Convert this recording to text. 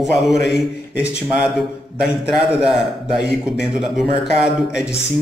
O valor aí estimado da entrada da ICO dentro do mercado é de